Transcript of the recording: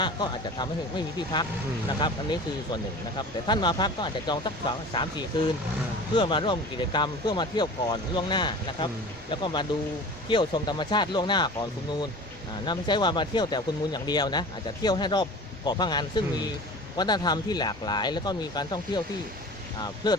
ก็อาจจะทำให้ไม่มีที่พักนะครับ อันนี้คือส่วนหนึ่งนะครับ แต่ท่านมาพักก็อาจจะจองสัก2-3-4 คืน เพื่อมาร่วมกิจกรรมเพื่อมาเที่ยวก่อนล่วงหน้านะครับ แล้วก็มาดูเที่ยวชมธรรมชาติล่วงหน้าก่อนคุณมูลนั่นไม่ใช่ว่ามาเที่ยวแต่คุณมูลอย่างเดียวนะอาจจะเที่ยวให้รอบเกาะพะงันซึ่งมีวัฒนธรรมที่หลากหลาย แล้วก็มีการท่องเที่ยวที่เพลิด